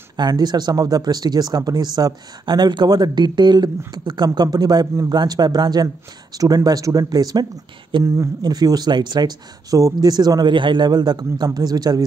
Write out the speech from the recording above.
And these are some of the prestigious companies, and I will cover the detailed company by branch by branch and student by student placement in few slides, right? So this is on a very high level, the companies which are